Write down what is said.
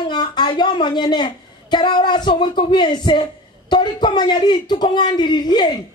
Ng'a aye omonyene, kera ore ase oboiko bw'ense, tori komanya rituko ng'a ndiriri eri.